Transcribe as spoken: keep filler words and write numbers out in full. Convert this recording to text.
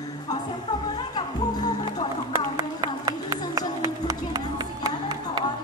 ขอเสียงปรบมือให้กับผู้เข้าประกวดของเราด้วยนะคะ Ladies and gentlemen, put your hands together for all.